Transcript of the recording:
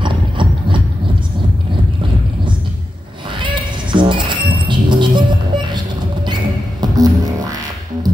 (no speech)